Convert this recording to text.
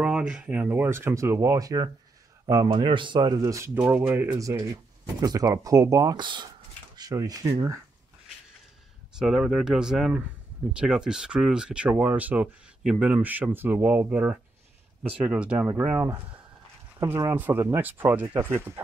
Garage, and the wires come through the wall here. On the other side of this doorway is a, I guess they call it a pull box. I'll show you here. So that right there goes in. You can take out these screws, get your wires so you can bend them, shove them through the wall better. This here goes down the ground. Comes around for the next project after we get the